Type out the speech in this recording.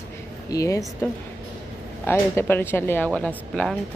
Y esto. Ay, este para echarle agua a las plantas.